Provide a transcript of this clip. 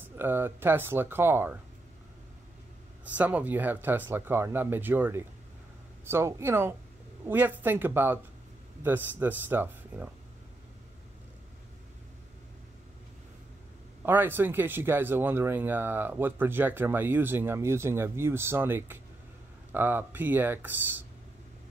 A Tesla car. Some of you have Tesla car, not majority. So, you know, we have to think about this stuff, you know. All right, so in case you guys are wondering what projector am I using, I'm using a ViewSonic PX.